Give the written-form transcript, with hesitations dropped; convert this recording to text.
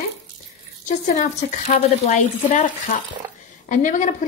Just enough to cover the blades. It's about a cup. And then we're going to put